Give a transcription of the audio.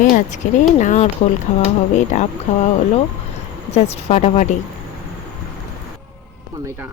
আজকের নারকোল খাওয়া হবে, ডাব খাওয়া হলো, জাস্ট ফাটাফাটি। এটা।